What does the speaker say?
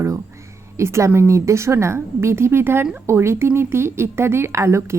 ইসলামের নির্দেশনা, বিধিবিধান ও রীতিনীতি ইত্যাদির আলোকে।